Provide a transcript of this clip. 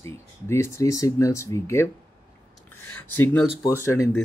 These three signals we gave. Signals posted in this.